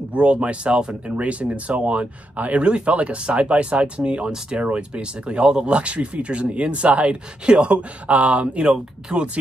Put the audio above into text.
world myself and racing and so on, it really felt like a side-by-side to me on steroids, basically. All the luxury features in the inside, you know, cooled seats.